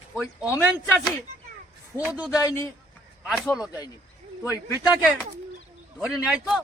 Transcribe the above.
ওই অমেন চাষি সুদও দেয়নি, আসলও দেয়নি। তো ওই বেটাকে ধরে নেয় তো।